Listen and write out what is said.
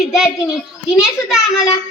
विद्यार्थिनी, तिने सुद्धा आम्हाला.